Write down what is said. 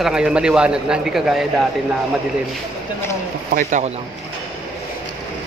Ngayon maliwanag na, hindi kagaya dati na madilim. Pakita ko lang.